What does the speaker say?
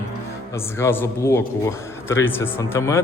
З газоблоку 30 см.